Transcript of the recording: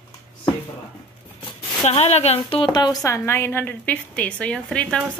Zebra. Sa halagang 2,950. So, yung 3,000.